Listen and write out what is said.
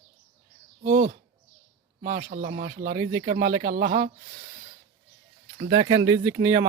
ও মাশাল্লাহ মাশাল্লাহ, রিজিকের মালিক আল্লাহ। দেখেন রিজিক নিয়ে।